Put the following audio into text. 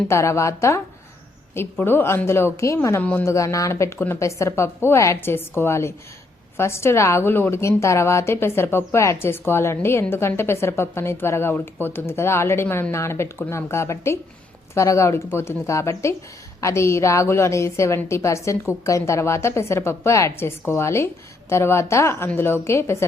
తర్వాత ఇప్పుడు అందులోకి మనం ముందుగా నానబెట్టుకున్న పెసరపప్పు యాడ్ చేసుకోవాలి. ఫస్ట్ రాగులు ఉడికిన తర్వాతే పెసరపప్పు యాడ్ చేసుకోవాలండి. ఎందుకంటే పెసరపప్పు అనేది త్వరగా ఉడికిపోతుంది కదా, ఆల్రెడీ మనం నానబెట్టుకున్నాం కాబట్టి త్వరగా ఉడికిపోతుంది. కాబట్టి అది రాగులు అనేది 70% కుక్ అయిన తర్వాత పెసరపప్పు యాడ్ చేసుకోవాలి. తర్వాత అందులోకి